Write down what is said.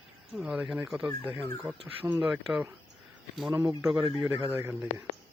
আর এখানে কত দেখেন কত সুন্দর একটা মনোমুগ্ধকর ভিউ দেখা যায় এখান থেকে।